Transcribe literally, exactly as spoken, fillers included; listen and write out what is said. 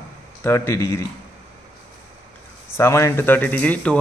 thirty degree. Seven into thirty degree two.